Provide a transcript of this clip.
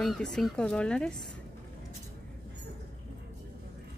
$25.